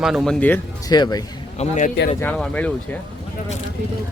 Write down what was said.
માનું મંદિર છે ભાઈ, અમને અત્યારે જાણવા મળ્યું છે.